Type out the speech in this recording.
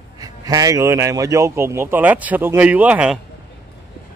Hai người này mà vô cùng một toilet sao tôi nghi quá hả?